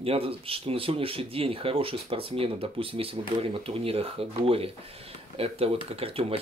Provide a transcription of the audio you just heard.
Что на сегодняшний день хорошие спортсмены, допустим, если мы говорим о турнирах Глори, это вот как Артем.